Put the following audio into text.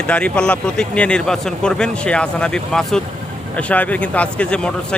দাঁড়িপাল্লা প্রতীক নিয়ে নির্বাচন করবেন সেই আহসান হাবিব মাসুদ সাহেবের কিন্তু আজকে যে মোটরসাইকেল।